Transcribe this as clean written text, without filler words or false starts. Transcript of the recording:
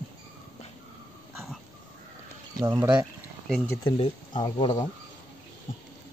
നമ്മുടെ രഞ്ജിത്തുണ്ട്, ആൾക്ക് കൊടുക്കാം.